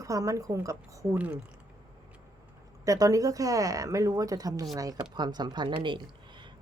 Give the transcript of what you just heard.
ความมั่นคงกับคุณ แต่ตอนนี้ก็แค่ไม่รู้ว่าจะทำอย่างไรกับความสัมพันธ์นั่นเอง